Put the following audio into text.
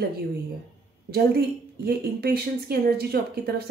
लगी हुई है। जल्दी ये इम्पेशंस की एनर्जी जो आपकी तरफ से।